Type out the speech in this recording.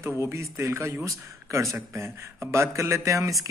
तो वो भी इस तेल का यूज़ कर सकते हैं। अब बात कर लेते हैं हम इसकी।